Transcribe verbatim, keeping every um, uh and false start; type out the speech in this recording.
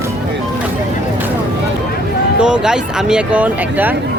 তো গাইস, আমি এখন একটা